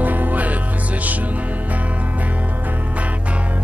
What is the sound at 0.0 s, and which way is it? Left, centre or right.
Music, right.